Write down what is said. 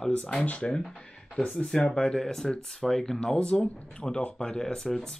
Alles einstellen. Das ist ja bei der SL2 genauso und auch bei der SL2.